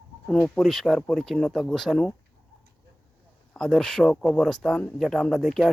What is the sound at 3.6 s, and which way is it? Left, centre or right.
Speech, centre.